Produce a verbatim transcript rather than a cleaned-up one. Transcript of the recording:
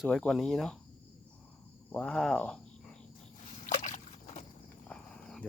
สวยกว่านี้เนาะ ว้าว